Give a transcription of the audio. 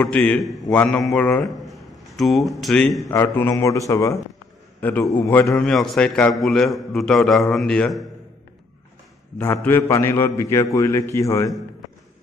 40ৰ 1 নম্বৰৰ 2, 3 আৰু 2 নম্বৰটো চাবা। এইটো উভয়ধৰ্মী অক্সাইড কাক বোলে? দুটা উদাহৰণ দিয়া। ধাতুৱে পানীৰ লগত বিক্ৰিয়া কৰিলে কি হয়?